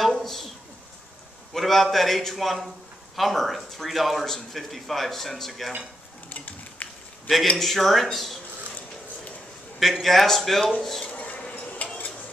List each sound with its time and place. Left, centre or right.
0.1 s a sound: centre
1.5 s speech: centre
6.2 s a sound: left
7.4 s speech: centre
9.8 s speech: centre
11.1 s dishes: left